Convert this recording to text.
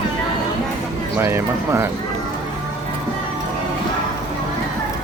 ใหม่มากๆ